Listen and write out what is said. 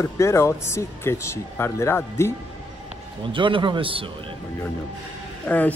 Pierozzi che ci parlerà di... Buongiorno professore. Buongiorno.